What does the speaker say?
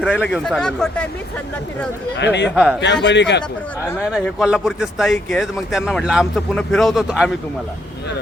फिरायला घेऊन चाललेलो. खोटं आहे, मीच ह्यांना फिरवते. आणि त्या बळी काकू. नाही नाही, हे कोल्हापूरचे स्थायिक आहेत. मग त्यांना म्हटलं आमचं पुन्हा फिरवतो आम्ही तुम्हाला.